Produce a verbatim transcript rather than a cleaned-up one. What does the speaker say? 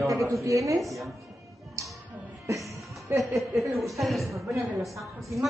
Que tú tienes. Me gustan los borbones de los ajos. Y más.